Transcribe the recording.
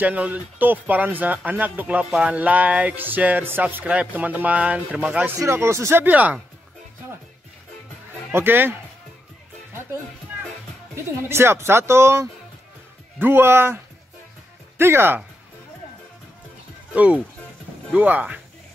Channel Tov Paranza Anak 28, like, share, subscribe teman-teman. Terima kasih. Sudah, kalau sudah siap bilang. Oke. Siap, 1, 2, 3. 1, 2.